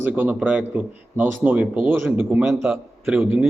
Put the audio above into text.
Законопроекту на основі положень документа 3 одиниці.